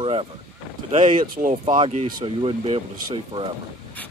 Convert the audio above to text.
Forever. Today it's a little foggy, so you wouldn't be able to see forever.